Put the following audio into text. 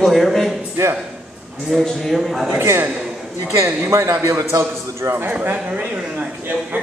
Hear me? Yeah. Can you actually hear me? You can. You can. You might not be able to tell because of the drums. I heard Pat on the radio tonight.